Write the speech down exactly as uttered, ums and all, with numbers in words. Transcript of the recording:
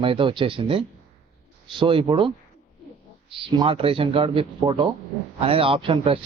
అయితే వచ్చేసింది. సో ఇప్పుడు smart ration card with photo అనేది ఆప్షన్ ప్రెస్.